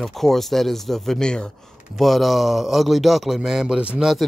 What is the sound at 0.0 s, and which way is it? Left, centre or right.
Speech, centre.